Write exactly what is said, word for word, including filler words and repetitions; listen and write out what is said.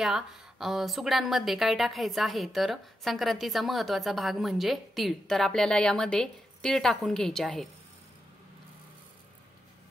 या सुगडांमध्ये काय टाकायचं आहे तर संक्रांतीचा महत्त्वाचा भाग म्हणजे तीळ. तर आपल्याला यामध्ये तीळ टाकून घ्यायचे आहेत.